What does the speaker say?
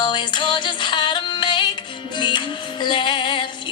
Always know just how to make me laugh.